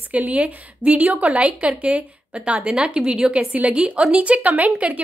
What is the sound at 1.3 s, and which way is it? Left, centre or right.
A woman's voice, centre.